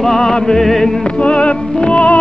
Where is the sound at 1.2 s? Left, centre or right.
Left.